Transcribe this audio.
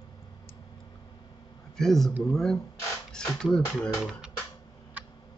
Опять забываем святое правило.